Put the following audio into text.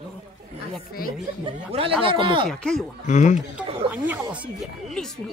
Me había quedado como que aquello, porque todo bañado así, era liso.